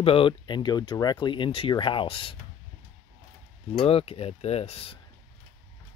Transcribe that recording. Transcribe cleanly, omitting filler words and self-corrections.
Boat and go directly into your house. Look at this.